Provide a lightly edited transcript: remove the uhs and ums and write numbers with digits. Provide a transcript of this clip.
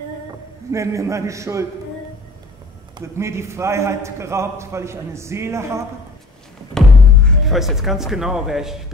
Nenn mir meine Schuld. Wird mir die Freiheit geraubt, weil ich eine Seele habe? Ich weiß jetzt ganz genau, wer ich bin.